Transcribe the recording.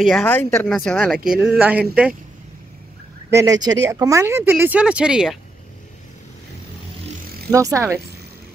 Viaja internacional. Aquí la gente de Lechería. ¿Cómo es el gentilicio de Lechería? No sabes.